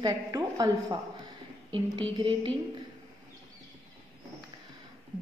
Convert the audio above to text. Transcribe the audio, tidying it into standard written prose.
Respect to alpha, integrating.